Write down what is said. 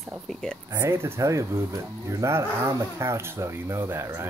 Selfie gets. I hate to tell you, Boo, but you're not on the couch, though. You know that, right?